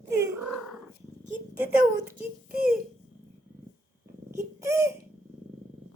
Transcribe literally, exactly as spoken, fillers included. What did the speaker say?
Gitti Davut gitti. Gitti.